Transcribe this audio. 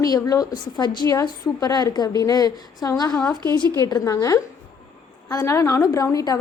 எவ்வளோ ஃபஜ்ஜியாக சூப்பராக இருக்குது அப்படின்னு. ஸோ அவங்க ஹாஃப் கேஜி கேட்டிருந்தாங்க. அதனால் நானும் ப்ரௌனி டவர்.